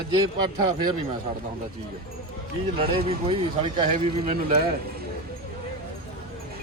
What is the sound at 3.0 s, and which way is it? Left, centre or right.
Speech, centre.